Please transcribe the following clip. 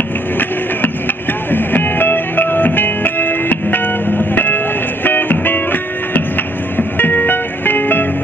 (no speech)